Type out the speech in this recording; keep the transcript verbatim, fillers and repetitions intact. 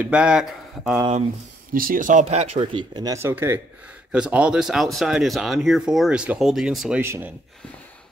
Back, um, you see it's all patchworky, and that's okay, because all this outside is on here for is to hold the insulation in.